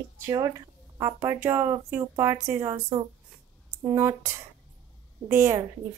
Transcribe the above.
Pictured upper jaw few parts is also not there. If